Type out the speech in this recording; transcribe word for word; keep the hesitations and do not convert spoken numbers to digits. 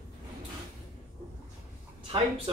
Types